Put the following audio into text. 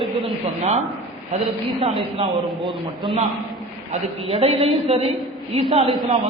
இருக்குதுன்னு சொன்னா ஹஜ்ரத் ஈசா அலைஹிஸ்ஸலாம் வரும்போது மட்டும்தான். அதுக்கு இடையிலையும் சரி, ஈசா அலைஹிஸ்ஸலாம்.